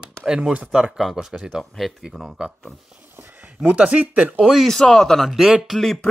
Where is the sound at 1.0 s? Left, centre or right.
Centre.